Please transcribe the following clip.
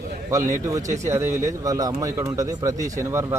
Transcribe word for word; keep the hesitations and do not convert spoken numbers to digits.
వాళ్ళ నేటివ్ వచ్చేసి అదే విలేజ్. వాళ్ళ అమ్మ ఇక్కడ ఉంటుంది. ప్రతి శనివారం.